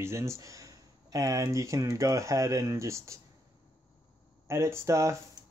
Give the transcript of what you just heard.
Reasons. And you can go ahead and just edit stuff.